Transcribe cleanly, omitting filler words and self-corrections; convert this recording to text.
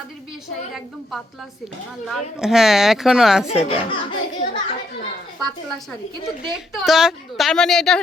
বিয়ের শাড়িটা একদম পাতলা ছিল না, লাল। হ্যাঁ, এখনো আছে এটা। পাতলা শাড়ি, কিন্তু দেখতে তো তার মানে এটা।